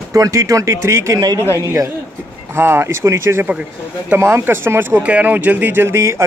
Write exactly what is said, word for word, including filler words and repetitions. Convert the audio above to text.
Twenty twenty three की नई designing है। हाँ, इसको नीचे से पकड़। तमाम कस्टमर्स को कह रहा हूँ, जल्दी जल्दी।